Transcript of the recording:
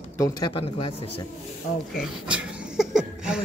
Don't tap on the glass, they said. Okay.